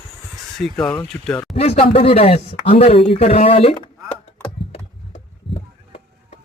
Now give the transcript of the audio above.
శ్రీకారం చుట్టారు. Please come to the dais. అందరూ ఇక్కడ రావాలి.